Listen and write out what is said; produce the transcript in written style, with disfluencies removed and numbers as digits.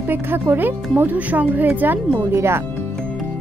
উপেক্ষা করে মধু সংগ্রহে যান মৌলিরা।